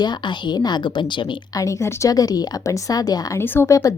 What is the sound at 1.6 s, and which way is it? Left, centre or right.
A woman's voice, left.